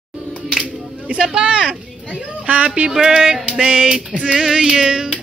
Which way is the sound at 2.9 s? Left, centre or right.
Centre.